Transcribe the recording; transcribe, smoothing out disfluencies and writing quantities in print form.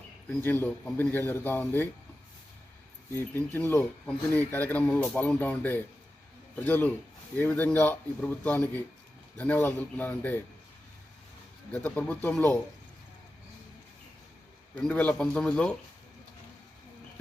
పింఛన్లు పంపిణీ చేయడం జరుగుతూ ఉంది. ఈ పింఛన్లు పంపిణీ కార్యక్రమంలో పాల్గొంటూ ఉంటే ప్రజలు ఏ విధంగా ఈ ప్రభుత్వానికి ధన్యవాదాలు తెలుపుతున్నారంటే, గత ప్రభుత్వంలో 2019లో.